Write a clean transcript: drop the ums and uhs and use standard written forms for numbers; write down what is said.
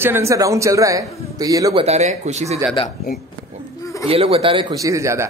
Question answer round चल रहा है, तो ये लोग बता रहे हैं खुशी से ज्यादा, ये लोग बता रहे हैं खुशी से ज्यादा।